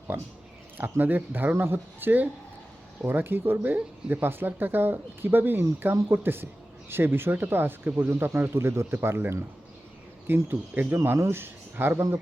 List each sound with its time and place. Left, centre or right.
0.1 s speech: right